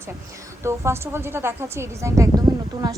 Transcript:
তো first of all যেটা দেখাচ্ছি, এই ডিজাইনটা একদমই নতুন।